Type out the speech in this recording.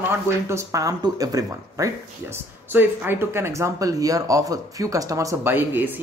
Not going to spam to everyone, right? Yes. So if I took an example here of a few customers buying AC.